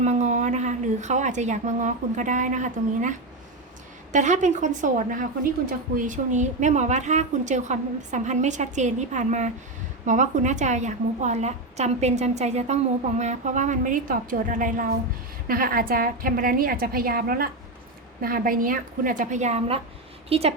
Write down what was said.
มาง้อนะคะ หรือเขาอาจจะอยากมาง้อคุณก็ได้นะคะ ตรงนี้นะ แต่ถ้าเป็นคนโสดนะคะ คนที่คุณจะคุยช่วงนี้แม่หมอว่าถ้าคุณเจอความสัมพันธ์ไม่ชัดเจนที่ผ่านมา หมอว่าคุณน่าจะอยาก move on แล้วจำเป็นจำใจจะต้อง move ออกมา เพราะว่ามันไม่ได้ตอบโจทย์อะไรเรานะคะ อาจจะ Temperance อาจจะพยายามแล้วล่ะ นะคะใบนี้คุณอาจจะพยายามละที่จะ